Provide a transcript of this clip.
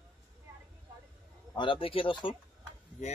और अब देखिए दोस्तों, ये।